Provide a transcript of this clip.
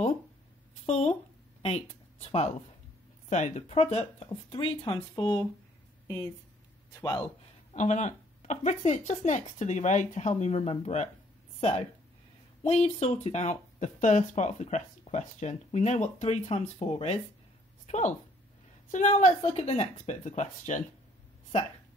4, 8, 12. So the product of 3 times 4 is 12. I've written it just next to the array to help me remember it. So we've sorted out the first part of the question. We know what 3 times 4 is. It's 12. So now let's look at the next bit of the question. So